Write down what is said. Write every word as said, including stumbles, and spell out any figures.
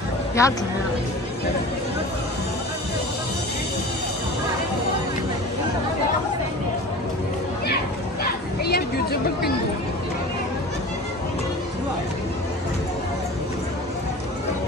야, 주냐.